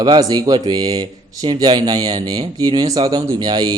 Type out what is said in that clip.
ကမ္ဘာ့ဈေးကွက်တွင် ယှဉ်ပြိုင်နိုင်ရန်နှင့် ပြည်တွင်းစားသုံးသူများ၏